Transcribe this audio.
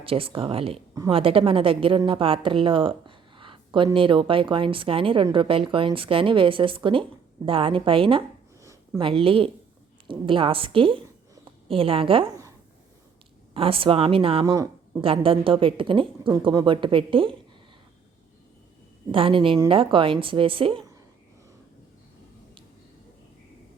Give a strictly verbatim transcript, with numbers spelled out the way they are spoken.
చేసుకోవాలి. మొదట మన దగ్గర ఉన్న పాత్రలో కొన్ని రూపాయి కాయిన్స్ కానీ రెండు రూపాయల కాయిన్స్ కానీ వేసేసుకుని దానిపైన మళ్ళీ గ్లాస్కి ఇలాగా ఆ స్వామి నామం గంధంతో పెట్టుకుని కుంకుమ బొట్టు పెట్టి దాని నిండా కాయిన్స్ వేసి.